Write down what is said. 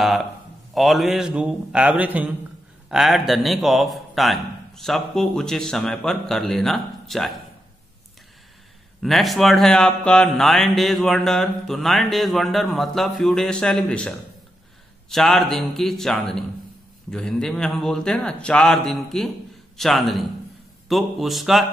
Always do everything at the nick of time, सबको उचित समय पर कर लेना चाहिए। नेक्स्ट वर्ड है आपका 9 डेज वंडर। तो 9 डेज वंडर मतलब few days celebration, 4 दिन की चांदनी, जो हिंदी में हम बोलते हैं ना 4 दिन की चांदनी, तो उसका।